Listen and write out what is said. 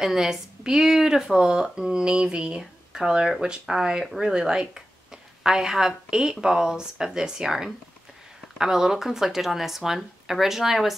In this beautiful navy color, which I really like. I have 8 balls of this yarn. I'm a little conflicted on this one. Originally I was